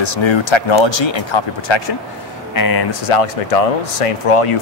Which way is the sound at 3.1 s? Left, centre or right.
Left.